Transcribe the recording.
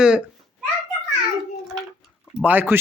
Baykuş.